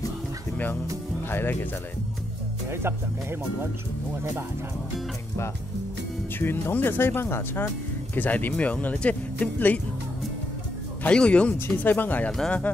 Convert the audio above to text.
點樣睇咧？其實你有啲執着嘅，希望做翻傳統嘅西班牙餐咯。明白。傳統嘅西班牙餐其實係點樣嘅咧？即係點你睇個樣唔似西班牙人啦。